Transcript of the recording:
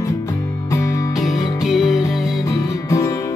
Can't get any worse.